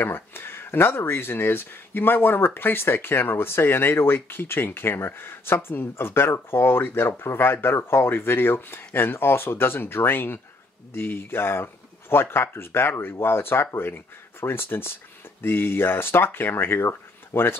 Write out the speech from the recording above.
Camera. Another reason is you might want to replace that camera with, say, an 808 keychain camera, something of better quality that'll provide better quality video and also doesn't drain the quadcopter's battery while it's operating. For instance, the stock camera here, when it's